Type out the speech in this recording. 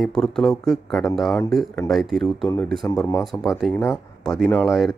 பொறுத்தளவுக்கு கடந்த ஆண்டு 2021 டிசம்பர் மாதம் பார்த்தீங்கன்னா 14,000.